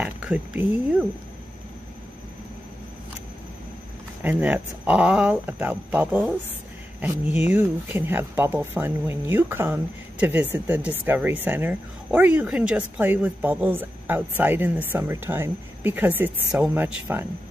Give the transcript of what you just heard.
That could be you. And that's all about bubbles. And you can have bubble fun when you come to visit the Discovery Center, or you can just play with bubbles outside in the summertime because it's so much fun.